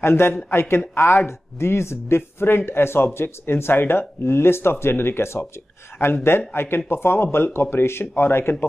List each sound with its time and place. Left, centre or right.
0.0 s speech: left